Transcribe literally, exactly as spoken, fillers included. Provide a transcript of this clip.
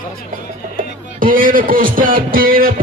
तीन कुस्त्या तीन.